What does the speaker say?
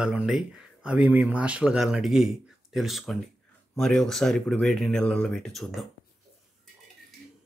ఉన్నాయి. అవి మీ మాస్టర్ల గారిని అడిగి తెలుసుకోండి. మరి ఒకసారి ఇప్పుడు వేడి నీళ్ళల్లో పెట్టి చూద్దాం.